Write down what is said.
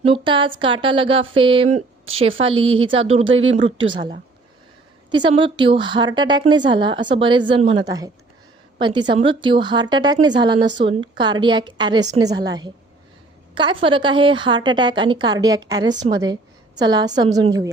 नुकताच काटा लगा फेम शेफाली हिचा दुर्दैवी मृत्यू झाला. तिचा मृत्यू हार्ट अटॅकने झाला असं बरेच जण म्हणत आहेत, पण तिचा मृत्यू हार्ट अटॅकने झाला नसून कार्डियाक ॲरेस्टने झाला आहे. काय फरक आहे हार्ट अटॅक आणि कार्डियाक ॲरेस्टमध्ये? चला समजून घेऊया.